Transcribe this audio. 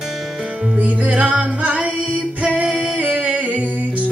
Leave it on my page.